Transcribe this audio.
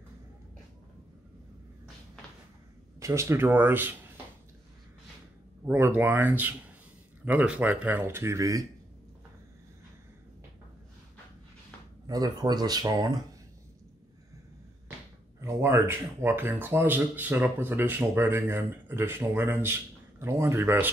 Chest of drawers, roller blinds, another flat panel TV, another cordless phone, and a large walk-in closet set up with additional bedding and additional linens and a laundry basket.